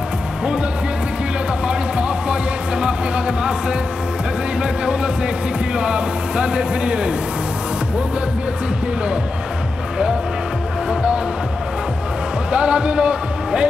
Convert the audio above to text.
140 Kilo, der Ball ist im Aufbau jetzt, er macht gerade Masse. Also ich möchte 160 Kilo haben, dann definiere ich. 140 Kilo. Ja. Und dann haben wir noch